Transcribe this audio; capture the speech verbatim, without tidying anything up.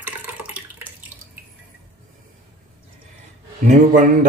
नींबू पानी।